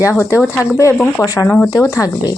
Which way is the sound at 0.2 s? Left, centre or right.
Left.